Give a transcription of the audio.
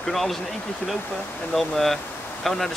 Kunnen we alles in één keertje lopen en dan gaan we naar de